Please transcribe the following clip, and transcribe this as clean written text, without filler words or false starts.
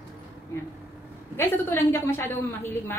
Yan. Guys, sa totoo lang, hindi ako masyadong mahilig.